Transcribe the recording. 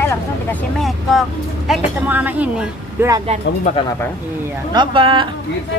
Langsung dikasih mekong. Ketemu sama ini, juragan. Kamu makan apa? Iya. Nova.